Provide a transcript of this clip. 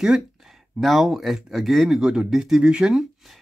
Now again, we go to distribution.